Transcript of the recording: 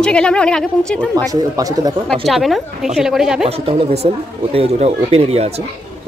গেলে আমরা অনেক আগে পৌঁছে যেতাম, পাশেটা দেখো, বাট যাবে না, ভেসেলে করে যাবে। পাশেটা হলো ভেসেল, ওতে ওটা ওপেন এরিয়া আছে।